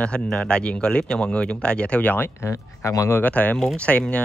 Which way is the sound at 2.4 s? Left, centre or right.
Left.